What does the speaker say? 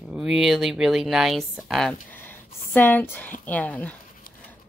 Really, really nice scent, and